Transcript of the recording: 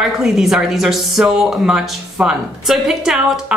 Sparkly these are. These are so much fun. So I picked out